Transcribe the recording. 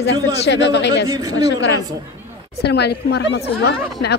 الشباب غيلاس. وشكرا. السلام عليكم ورحمة الله. معكم.